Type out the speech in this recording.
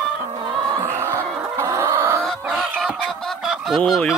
Oo, yung